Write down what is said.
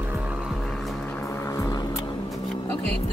Okay.